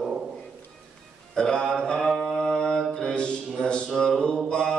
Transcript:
Radha Krishna Swarupa.